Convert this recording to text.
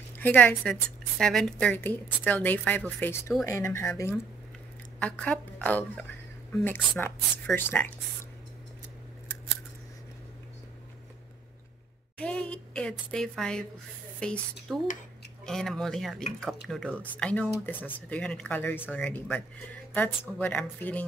Hey guys, it's 7:30. It's still day 5 of phase 2 and I'm having a cup of mixed nuts for snacks. Hey, it's day 5 of phase 2 and I'm only having cup noodles. I know this is 300 calories already, but that's what I'm feeling.